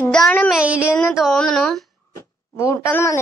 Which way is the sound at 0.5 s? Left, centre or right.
Centre.